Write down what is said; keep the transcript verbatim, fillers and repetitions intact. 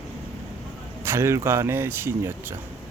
달관의 시인이었죠.